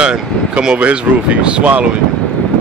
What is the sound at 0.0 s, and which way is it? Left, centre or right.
Speech, centre.